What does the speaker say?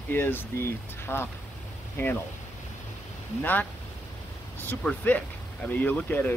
Is the top panel. Not super thick. I mean, you look at it,